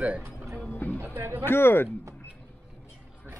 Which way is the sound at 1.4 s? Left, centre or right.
Left.